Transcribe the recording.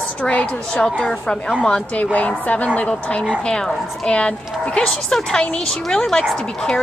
Stray to the shelter from El Monte, weighing 7 little tiny pounds. And because she's so tiny, she really likes to be carried.